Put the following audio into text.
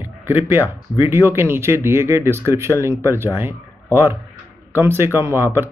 कृपया वीडियो के नीचे दिए गए डिस्क्रिप्शन लिंक पर जाएं और कम से कम वहां पर।